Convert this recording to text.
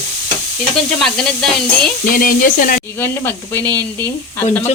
ఇది కొంచెం మగ్గనిద్దామండి. నేనేం చేశాను, ఇగోండి మగ్గిపోయినాయండి. కొంచెం.